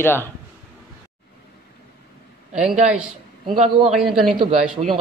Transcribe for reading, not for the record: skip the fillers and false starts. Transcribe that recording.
Ayan guys, kung gagawa kayo ng ganito guys, huwag yung